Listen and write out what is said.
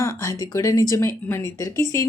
అది కూడా నిజమే, మన ఇద్దరికి సేమ్.